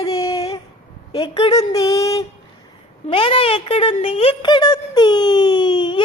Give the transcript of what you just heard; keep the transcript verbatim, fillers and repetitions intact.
ఎక్కడుంది మేనా? ఎక్కడుంది? ఎక్కడుంది?